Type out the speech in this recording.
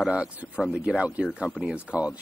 Products from the Get Out Gear Company is called